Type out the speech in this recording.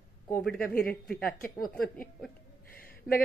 Covid का variant भी आ गया, वो तो नहीं हो गया। मैं।